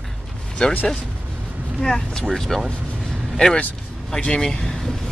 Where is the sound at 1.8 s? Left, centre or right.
Centre.